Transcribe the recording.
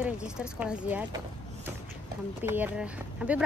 Register sekolah Ziad hampir.